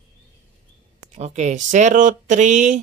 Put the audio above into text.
Okay, 03.